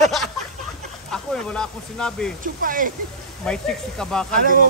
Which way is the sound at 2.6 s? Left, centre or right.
Right.